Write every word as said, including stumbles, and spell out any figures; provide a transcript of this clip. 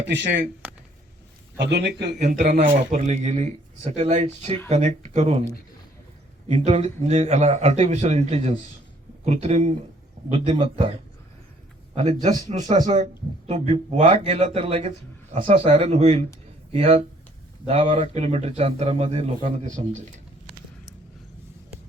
अतिशय आधुनिक यंत्रणा वापरली गेली. सॅटेलाइटशी कनेक्ट करून इंटर म्हणजे याला आर्टिफिशियल इंटेलिजन्स, कृत्रिम बुद्धिमत्ता आणि जस्ट नुसतं असं तो बिप वाघ गेला तर लगेच असा सायरन होईल की ह्या दहा बारा किलोमीटरच्या अंतरामध्ये लोकांना ते समजेल.